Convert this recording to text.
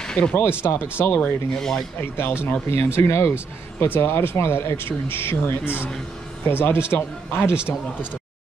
It'll probably stop accelerating at like 8,000 RPMs. Who knows? But I just wanted that extra insurance because I just don't want this to.